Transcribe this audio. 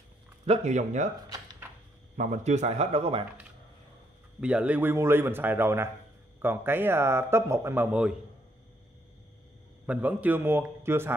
Rất nhiều dòng nhớt mà mình chưa xài hết đâu các bạn. Bây giờ Liqui Moly mình xài rồi nè, còn cái top 1 M10 mình vẫn chưa mua, chưa xài.